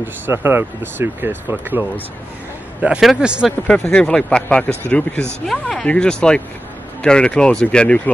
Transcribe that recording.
Just started out with a suitcase full of clothes. I feel like this is like the perfect thing for like backpackers to do, because you can just like get rid of clothes and get new clothes.